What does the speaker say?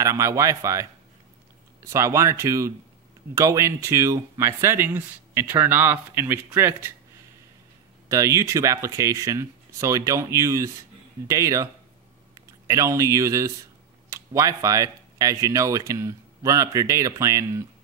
On my Wi-Fi. So I wanted to go into my settings and turn off and restrict the YouTube application so it don't use data, it only uses Wi-Fi. As you know, it can run up your data plan.